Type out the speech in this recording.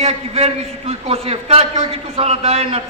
Μια κυβέρνηση του 27 και όχι του 41.